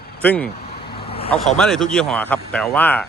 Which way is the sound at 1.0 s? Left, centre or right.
Centre.